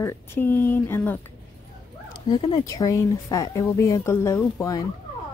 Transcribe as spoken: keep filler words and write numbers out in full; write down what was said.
thirteen, and look, look at the train set. It will be a globe one.